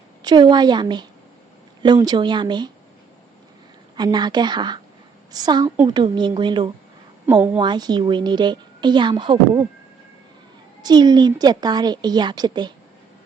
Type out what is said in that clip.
ကြွယ်ဝရမယ်။လုံခြုံရမယ်။အနာဂတ်ဟာဆောင်းဥတုမြင်ကွင်းလိုမှုန်ဝါးရီဝေနေတဲ့အရာမဟုတ်ဘူး။ကြည်လင်ပြတ်သားတဲ့အရာဖြစ်တယ်။